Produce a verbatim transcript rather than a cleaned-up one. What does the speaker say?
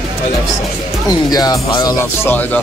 I love cider. Mm, yeah, I, I love cider.